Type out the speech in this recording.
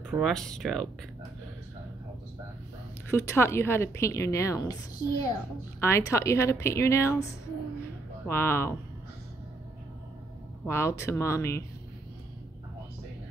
Brush stroke. Who taught you how to paint your nails? You. I taught you how to paint your nails? Yeah. Wow. Wow to mommy.